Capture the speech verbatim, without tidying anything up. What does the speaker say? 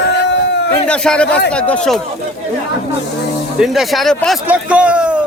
তিনটা সাড়ে পাঁচ লাখ দর্শক, তিনটা সাড়ে পাঁচ লক্ষ।